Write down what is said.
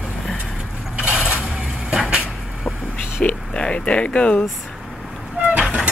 Oh shit. All right, there it goes.